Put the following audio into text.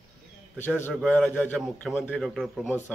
तशेंच गोंय राज्याचे मुख्यमंत्री डॉक्टर प्रमोद.